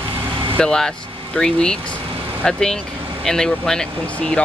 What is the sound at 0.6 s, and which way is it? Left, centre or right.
Speech, centre.